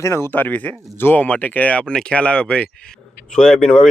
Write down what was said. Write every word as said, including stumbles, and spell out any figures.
ઉતારવી છે જોવા માટે કે આપણને ખ્યાલ આવે ભાઈ સોયાબીન વાવી.